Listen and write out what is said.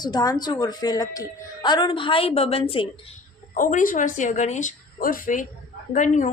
સુધાંશુ ઉર્ફે લક્કી, અરુણભાઈ બબનસિંહ, 19 વર્ષીય ગણેશ ઉર્ફે ગનિયો.